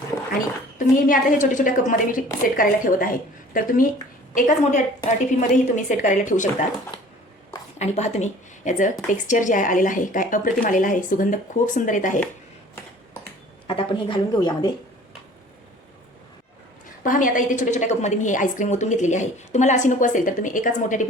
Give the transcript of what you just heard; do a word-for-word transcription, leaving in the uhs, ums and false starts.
आणि तुम्ही मी आता हे छोट्या छोट्या कपमध्ये मी सेट करायला ठेवत आहे, तर तुम्ही एकाच मोठ्या टिफिनमध्येही तुम्ही सेट करायला ठेवू शकता. आणि पहा तुम्ही, याचं टेक्स्चर जे आहे आलेलं आहे, काय अप्रतिम आलेलं आहे. सुगंध खूप सुंदर येत आहे. आता आपण हे घालून घेऊ यामध्ये. पहा, मी आता इथे छोट्या छोट्या कपमध्ये मी हे आईस्क्रीम ओतून घेतलेली आहे. तुम्हाला अशी नको असेल तर तुम्ही एकाच मोठ्या.